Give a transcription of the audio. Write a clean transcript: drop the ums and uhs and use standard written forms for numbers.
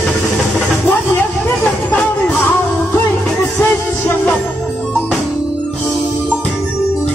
欢迎这个高丽后退的新相。